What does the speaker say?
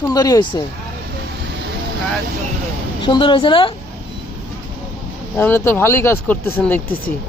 সুন্দরই হয়েছে, সুন্দর হয়েছে না? আপনি তো ভালোই কাজ করতেছেন দেখতেছি।